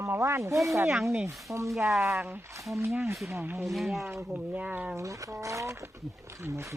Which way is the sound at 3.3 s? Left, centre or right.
Right.